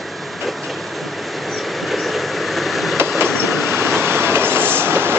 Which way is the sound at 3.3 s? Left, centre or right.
Centre.